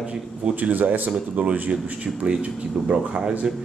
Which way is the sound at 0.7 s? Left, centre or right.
Right.